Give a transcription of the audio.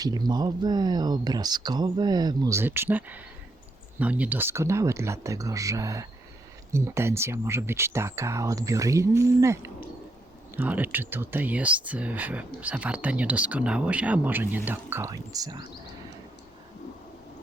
Filmowe, obrazkowe, muzyczne, no niedoskonałe, dlatego że intencja może być taka, a odbiór inny. No ale czy tutaj jest zawarta niedoskonałość? A może nie do końca.